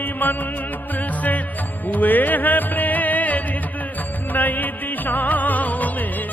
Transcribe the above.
मंत्र से हुए हैं प्रेरित नई दिशाओं में।